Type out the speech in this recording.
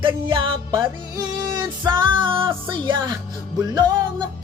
Kanya pa rin sa saya, bulong na.